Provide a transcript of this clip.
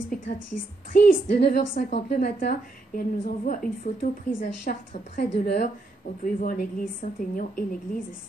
Spectatrice de 9h50 le matin et elle nous envoie une photo prise à Chartres près de l'Eure. On peut y voir l'église Saint-Aignan et l'église